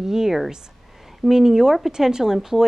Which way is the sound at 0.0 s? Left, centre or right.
Centre.